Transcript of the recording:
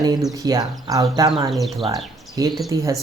દુખિયા આવતા માને દ્વાર, હેતથી.